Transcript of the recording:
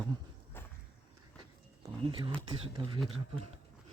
पाहून घेऊ ती सुद्धा विहीर आपण.